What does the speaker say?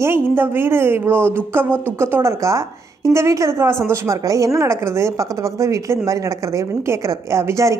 ஏன் இந்த வீடு இவ்வளோ துக்கத்தோடு இருக்கா, இந்த வீட்டில் இருக்கிறவ சந்தோஷமாக இருக்காளே, என்ன நடக்கிறது, பக்கத்து பக்கத்து வீட்டில் இந்த மாதிரி நடக்கிறது அப்படின்னு கேட்குறார். விசாரி.